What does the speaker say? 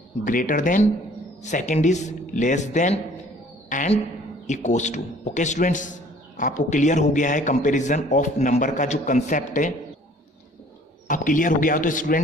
greater than, second is less than and equals to. Okay students, आपको clear हो गया है comparison of number का जो कंसेप्ट है, अब क्लियर हो गया हो तो स्टूडेंट।